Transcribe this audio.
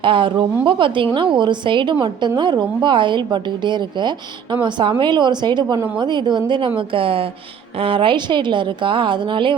ரொம்ப பார்த்திங்கன்னா ஒரு சைடு மட்டும்தான் ரொம்ப ஆயில் பட்டுக்கிட்டே இருக்குது. நம்ம சமையல் ஒரு சைடு பண்ணும்போது இது வந்து நமக்கு ரைட் சைடில் இருக்கா, அதனாலே.